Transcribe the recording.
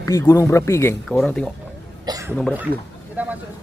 Gunung berapi, geng. Kau orang tengok. Gunung berapi tu.